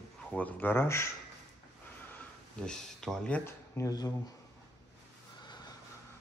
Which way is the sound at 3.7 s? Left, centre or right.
Left.